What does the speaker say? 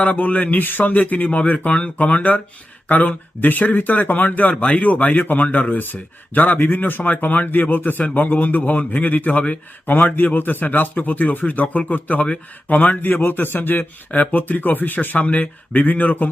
তারা বললেন নিঃসন্দেহে তিনি মবের কমান্ডার, কারণ দেশের ভিতরে কমান্ড দেওয়ার বাইরেও বাইরে কমান্ডার রয়েছে, যারা বিভিন্ন সময় কমান্ড দিয়ে বলতেছেন বঙ্গবন্ধু ভবন ভেঙে দিতে হবে, কমান্ড দিয়ে বলতেছেন রাষ্ট্রপতির অফিস দখল করতে হবে, কমান্ড দিয়ে বলতেছেন যে পত্রিকা অফিসের সামনে বিভিন্ন রকম।